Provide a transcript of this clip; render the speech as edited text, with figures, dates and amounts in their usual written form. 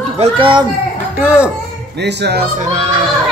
Welcome to Nisha, say hi.